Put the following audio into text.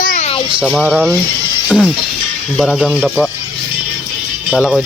Samaral, Banagang Dapa. Kala ko.